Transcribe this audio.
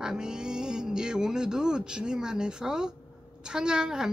아멘. 예, 오늘도 주님 안에서 찬양합니다.